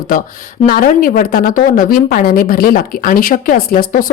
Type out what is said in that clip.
नारळ निवडताना तो नवीन पाण्याने भरलेला आणि शक्य असल्यास तो.